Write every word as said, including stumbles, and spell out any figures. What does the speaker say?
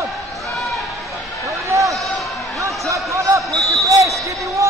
Turn around. Good, tripod up. Work your base. Give me one.